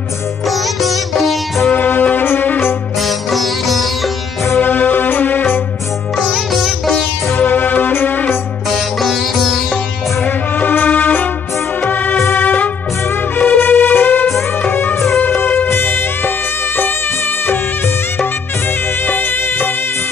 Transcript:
(no speech)